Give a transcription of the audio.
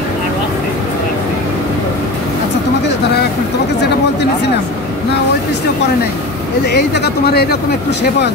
আচ্ছা, তোমাকে দাঁড়াও এক মিনিট, তোমাকে যেটা বলতে নিয়েছিলাম না, ওই পিসটাও করে নাই। এই যে এই জায়গা তোমার এইরকম একটু শেপ হয়।